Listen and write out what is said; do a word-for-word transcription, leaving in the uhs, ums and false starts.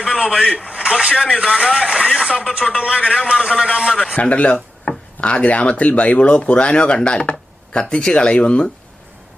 लो भाई, बख्शिया नहीं जागा। ये सब छोटा ना करे मानस ना काम में। കണ്ടല്ലോ, ആ ഗ്രാമത്തിൽ ബൈബിളോ ഖുറാനോ കണ്ടാൽ കത്തിച്ച് കളയുമെന്ന്.